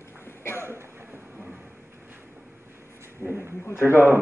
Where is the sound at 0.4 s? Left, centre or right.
Left.